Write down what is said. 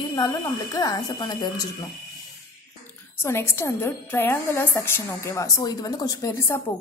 இருந்தாலும் நம்மளுக்கு ஆன்சர் பண்ண தெரிஞ்சிருக்கணும். ஸோ நெக்ஸ்ட் வந்து ட்ரையாங்குலர் செக்ஷன், ஓகேவா? ஸோ இது வந்து கொஞ்சம் பெருசாக போகும்.